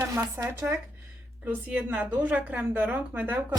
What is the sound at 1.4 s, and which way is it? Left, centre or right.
A woman's voice, right.